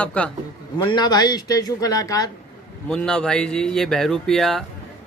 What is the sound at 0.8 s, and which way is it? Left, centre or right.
A man's voice, centre.